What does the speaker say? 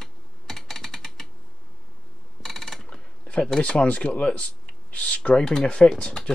The fact that this one's got that scraping effect just